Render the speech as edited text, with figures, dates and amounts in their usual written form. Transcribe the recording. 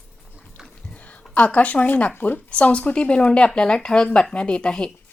आकाशवाणी नागपूर. संस्कृती भेलोंडे आपल्याला ठळक बातम्या देत आहे.